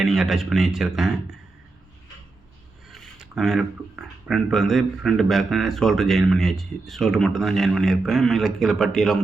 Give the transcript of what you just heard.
Lining attach பண்ணி வச்சுருக்கேன். அதுமாதிரி ஃப்ரண்ட் வந்து front bag shoulder join பண்ணியாச்சு. ஷோல்ட்ரு மட்டும் தான் ஜாயின் பண்ணியிருப்பேன். மேலே கீழே பட்டியெல்லாம்.